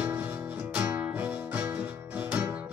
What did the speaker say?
(no speech)